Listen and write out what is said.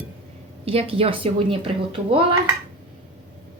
Як я сьогодні приготувала.